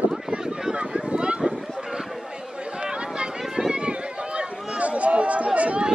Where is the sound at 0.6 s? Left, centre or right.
Right.